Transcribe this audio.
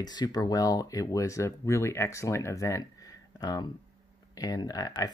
Super well. It was a really excellent event. And I